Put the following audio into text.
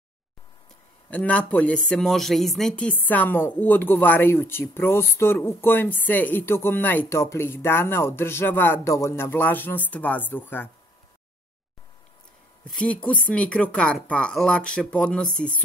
Napolje se može izneti samo u odgovarajući prostor u kojem se i tokom najtoplijih dana održava dovoljna vlažnost vazduha. Ficus microcarpa lakše podnosi